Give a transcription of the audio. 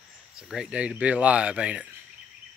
It's a great day to be alive, ain't it?